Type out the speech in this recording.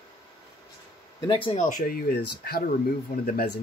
The next thing I'll show you is how to remove one of the mezzanine.